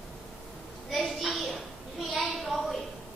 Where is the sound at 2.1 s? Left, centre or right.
Centre.